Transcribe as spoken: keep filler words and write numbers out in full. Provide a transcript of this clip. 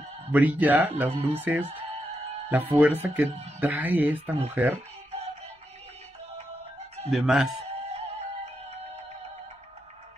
Brilla las luces, la fuerza que trae esta mujer. De más.